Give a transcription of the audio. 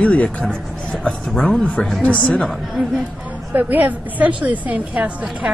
Really a kind of a throne for him to sit on. Mm-hmm. But we have essentially the same cast of characters.